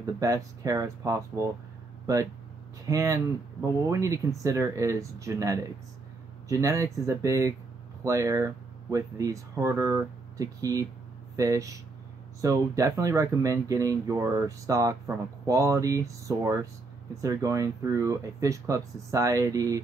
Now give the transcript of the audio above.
The best care as possible, but what we need to consider is genetics. Genetics is a big player with these harder to keep fish. So definitely recommend getting your stock from a quality source. Consider going through a fish club society.